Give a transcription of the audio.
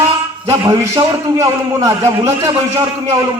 ज्या भविष्यावर तुम्ही अवलंबून आहात, ज्या मुलाच्या भविष्यावर तुम्ही अवलंबून.